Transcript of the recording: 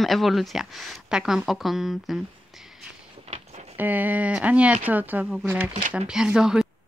Ewolucja. Tak, mam oko na tym. A nie, to w ogóle jakieś tam pierdoły.